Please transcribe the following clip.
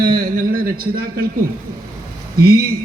ഞങ്ങളുടെ രക്ഷിതാക്കൾക്കും ഈ